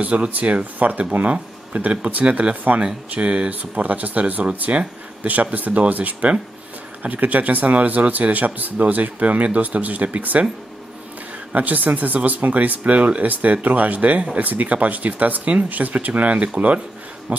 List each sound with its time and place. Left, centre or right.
0.0 s a man's voice: right
5.2 s a man's voice: right
11.5 s a man's voice: right